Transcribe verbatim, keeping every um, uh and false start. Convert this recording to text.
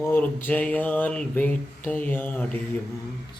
മൂർജയാൽ വേട്ടയാടിയും.